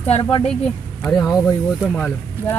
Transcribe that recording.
चरपटी की। अरे हाँ भाई, वो तो मालूम। जरा।